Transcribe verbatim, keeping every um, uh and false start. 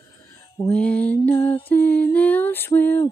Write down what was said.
When nothing else will.